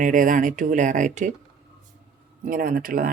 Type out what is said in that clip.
യുടേതാണ്. 2 ലെയറായിട്ട് ഇങ്ങനെ വന്നിട്ടുള്ളതാണ്.